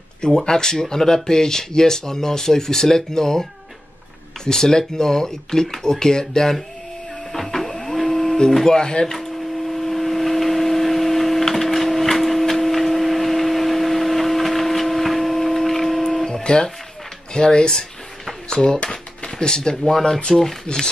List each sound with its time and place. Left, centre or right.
0.5 s speech: centre
4.5 s speech: centre
7.3 s printer: centre
8.6 s speech: left
9.7 s a sound: centre
16.4 s speech: left